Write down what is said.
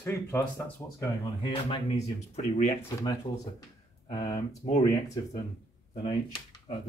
2 plus, that's what's going on here. Magnesium's pretty reactive metal, so it's more reactive than H.